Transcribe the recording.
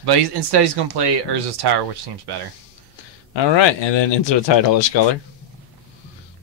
But instead he's going to play Urza's Tower, which seems better. All right, and then into a Tidehollow Sculler.